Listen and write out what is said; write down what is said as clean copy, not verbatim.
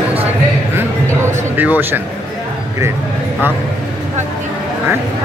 Devotion, great. आप? भक्ति। हैं?